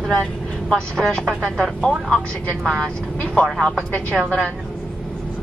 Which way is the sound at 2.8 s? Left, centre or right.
Left.